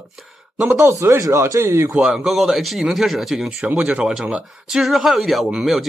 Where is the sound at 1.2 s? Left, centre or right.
Right.